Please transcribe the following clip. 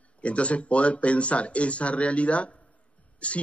Entonces poder pensar esa realidad.